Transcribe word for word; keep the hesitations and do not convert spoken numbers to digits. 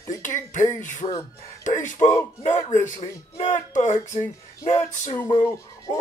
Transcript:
The gig pays for baseball, not wrestling, not boxing, not sumo, or